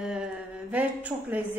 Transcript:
Ve çok lezzetli.